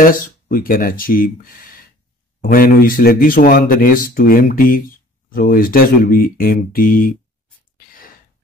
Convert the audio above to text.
We can achieve when we select this one, then S to empty, so S dash will be empty.